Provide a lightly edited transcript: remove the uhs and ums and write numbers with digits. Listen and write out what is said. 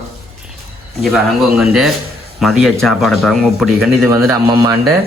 இங்கே பாருங்க, உங்கள்கிட்ட மதிய சாப்பாடு பாருங்க எப்படி. இது வந்துட்டு அம்மம்மாண்ட.